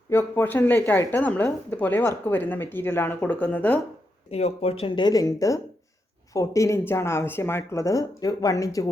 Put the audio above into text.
Yoke പോർഷനിലേക്കായിട്ട് നമ്മൾ ഇതുപോലെ work വരുന്ന മെറ്റീരിയലാണ് കൊടുക്കുന്നത്. യോക്ക് പോർഷന്റെ ലെങ്ത് 14 ഇഞ്ചാണ് ആവശ്യമായിട്ടുള്ളത്. ഒരു 1 ഇഞ്ച്.